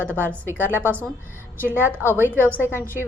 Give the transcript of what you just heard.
पदभार स्वीकारल्यापासून जिल्ह्यात अवैध व्यावसायिकांची.